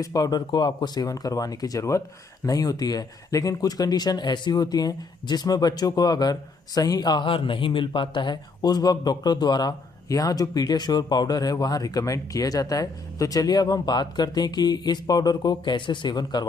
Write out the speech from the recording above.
इस पाउडर को आपको सेवन करवाने की ज़रूरत नहीं होती है। लेकिन कुछ कंडीशन ऐसी होती हैं जिसमें बच्चों को अगर सही आहार नहीं मिल पाता है, उस वक्त डॉक्टर द्वारा यहाँ जो पीडियाश्योर पाउडर है वहाँ रिकमेंड किया जाता है। तो चलिए अब हम बात करते हैं कि इस पाउडर को कैसे सेवन करवा।